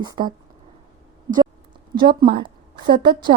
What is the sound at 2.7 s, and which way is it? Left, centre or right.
Speech, right.